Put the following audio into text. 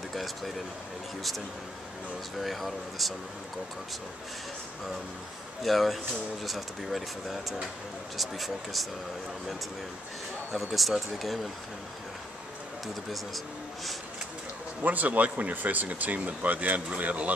The guys played in Houston, and it was very hot over the summer in the Gold Cup. So yeah, we'll just have to be ready for that and just be focused, mentally, and have a good start to the game and do the business. What is it like when you're facing a team that by the end really had 11